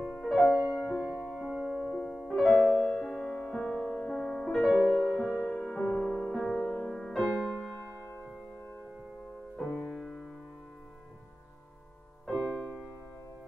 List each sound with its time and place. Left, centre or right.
0.0 s music: centre
1.0 s music: right
1.7 s music: centre
2.2 s music: centre
4.1 s music: centre
5.3 s music: left
5.8 s music: centre
6.5 s music: centre
9.6 s music: centre
12.3 s music: centre